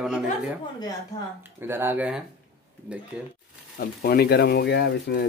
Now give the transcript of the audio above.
बनाने के लिए। फोन गया था, इधर आ गए हैं। देखिए अब पानी गर्म हो गया है, अब इसमें।